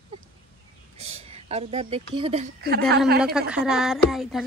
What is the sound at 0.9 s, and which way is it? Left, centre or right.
Speech, centre.